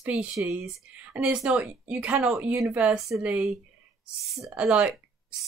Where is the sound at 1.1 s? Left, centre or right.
Centre.